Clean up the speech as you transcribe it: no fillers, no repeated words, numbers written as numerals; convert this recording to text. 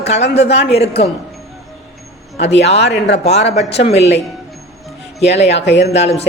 கலந்துதான் இருக்கும். அது யார் என்ற பாரபட்சம் இல்லை. ஏழையாக இருந்தாலும் சரி.